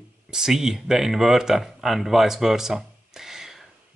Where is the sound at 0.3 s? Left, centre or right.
Centre.